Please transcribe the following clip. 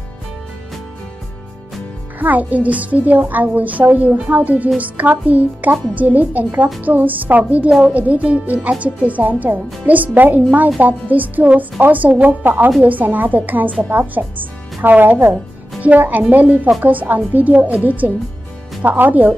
Hi, in this video I will show you how to use copy, cut, delete and crop tools for video editing in ActivePresenter. Please bear in mind that these tools also work for audios and other kinds of objects. However, here I mainly focus on video editing. For audio,